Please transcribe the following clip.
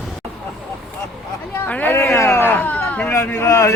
할렐루야. 김인합니다.